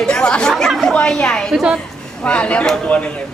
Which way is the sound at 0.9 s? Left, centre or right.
Centre.